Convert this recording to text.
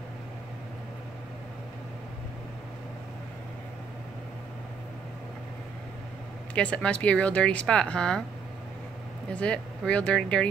Guess it must be a real dirty spot, huh? Is it? A real dirty, dirty